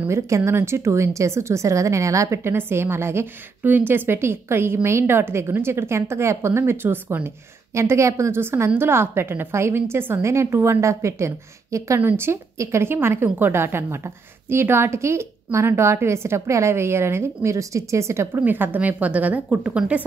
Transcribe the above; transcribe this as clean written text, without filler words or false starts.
మీరు కింద నుంచి 2 ఇంచెస్ చూసారు కదా, నేను ఎలా పెట్టానో సేమ్ అలాగే 2 ఇంచెస్ పెట్టి ఇక్కడ ఈ మెయిన్ డాట్ దగ్గర నుంచి ఇక్కడికి ఎంత గ్యాప్ ఉందో మీరు చూసుకోండి. ఎంత గ్యాప్ ఉందో చూసుకొని అందులో హాఫ్ పెట్టండి. 5 ఇంచెస్ ఉంది, నేను 2.5 పెట్టాను. ఇక్కడ నుంచి ఇక్కడికి మనకి ఇంకో డాట్ అనమాట. ఈ డాట్కి మనం డాట్ వేసేటప్పుడు ఎలా వేయాలనేది మీరు స్టిచ్ చేసేటప్పుడు మీకు అర్థమైపోద్ది కదా, కుట్టుకుంటే.